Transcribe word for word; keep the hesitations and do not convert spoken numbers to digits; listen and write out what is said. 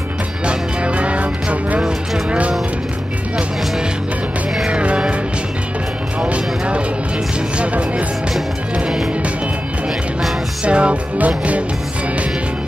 Running around from room to room, looking in the mirror, holding up pieces of a mystic game, making myself look insane.